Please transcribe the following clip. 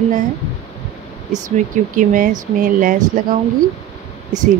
है इसमें, क्योंकि मैं इसमें लेस लगाऊंगी इसीलिए।